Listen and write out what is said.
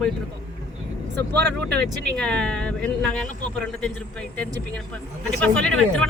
போயிட்டுருக்கோம். ஸோ போகிற ரூட்டை வச்சு நீங்கள் நாங்கள் எங்கே போக போகிறோம்னு தெரிஞ்சுப்பீங்க. இப்போ கண்டிப்பாக சொல்லிடுவேன்.